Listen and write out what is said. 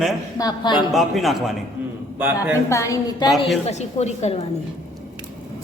બાફવાની. બાફી નાખવાની. બાફીને પાણી નિતારી પછી કોરી કરવાની.